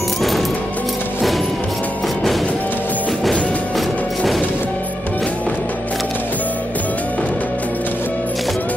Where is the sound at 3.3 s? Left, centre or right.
Left.